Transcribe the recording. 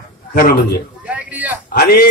खरं म्हणजे. आणि.